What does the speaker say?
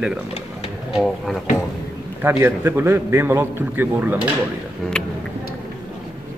Kilogramm bo'ladi. Anaqa og'ir. Tabiatda bular bemalol tulki, bo'rilarni ovloladi.